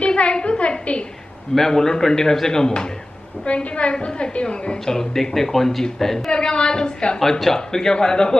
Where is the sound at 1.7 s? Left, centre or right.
Centre.